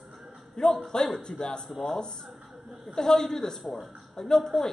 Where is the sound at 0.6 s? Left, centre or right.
Centre.